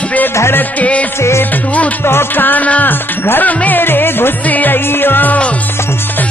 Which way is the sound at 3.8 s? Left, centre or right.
Left.